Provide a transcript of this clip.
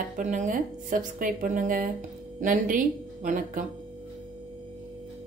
பண்ணுங்கள், சப்ஸ்கிரைப் பண்ணுங்கள். நன்றி, வணக்கம்.